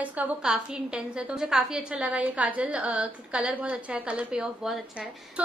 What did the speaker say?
इसका वो काफी इंटेंस है, तो मुझे काफी अच्छा लगा ये काजल। कलर बहुत अच्छा है, colour pay off बहुत अच्छा है।